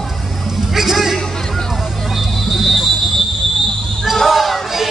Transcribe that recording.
一起。